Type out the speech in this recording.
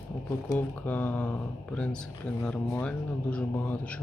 Упаковка, в принципі, нормальна, дуже багато чого.